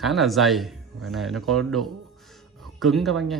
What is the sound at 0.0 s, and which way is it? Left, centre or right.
A man's voice, centre.